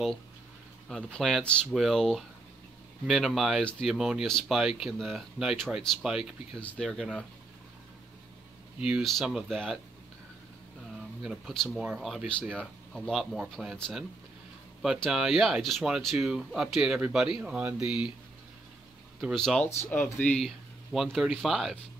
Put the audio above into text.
The plants will minimize the ammonia spike and the nitrite spike because they're going to use some of that. I'm going to put some more, obviously a lot more plants in. But yeah, I just wanted to update everybody on the results of the 135.